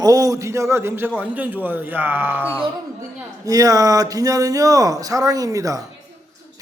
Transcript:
어우, 디냐가 냄새가 완전 좋아요. 야. 그 여름 느냐. 이야, 디냐는요, 사랑입니다.